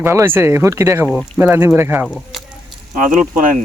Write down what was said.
ভালো হয়েছে, হুটকি দেখাবো, মেলা দিন ধরে খাওয়াবো। আদল উঠবো না।